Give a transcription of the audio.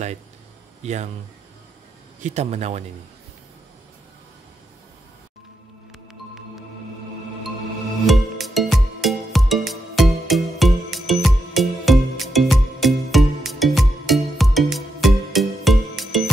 Light yang hitam menawan ini.